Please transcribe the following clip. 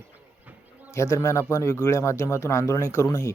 या दरम्यान आपण वेगवेगळ्या माध्यमातून आंदोलने करूनही.